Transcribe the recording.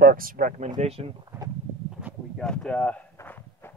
Sparks recommendation. We got.